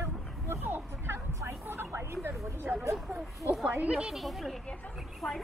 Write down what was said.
我说我她怀过到怀孕的，我就想着我怀孕的时候是怀。